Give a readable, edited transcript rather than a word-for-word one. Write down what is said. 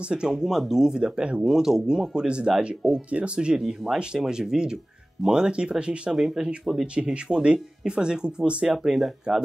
Você tem alguma dúvida, pergunta, alguma curiosidade ou queira sugerir mais temas de vídeo, manda aqui pra gente também, pra gente poder te responder e fazer com que você aprenda cada